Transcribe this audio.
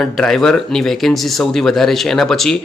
ડ્રાઈવરની વેકેન્સી સૌથી વધારે છે. એના પછી.